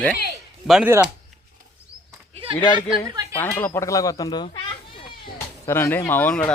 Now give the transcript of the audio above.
బండి తీరా. ఈడాడికి పానకలో పుడకలాగా వస్తుండు. సరే అండి, మా ఓన్ కూడా.